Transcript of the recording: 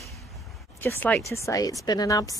Just like to say it's been an absolute